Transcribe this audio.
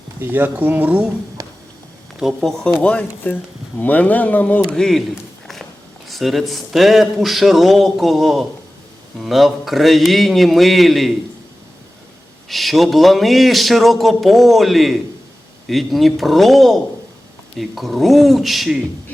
Як умру, то поховайте мене на могилі серед степу широкого на Вкраїні милій, щоб лани широкополі, і Дніпро, і кручі.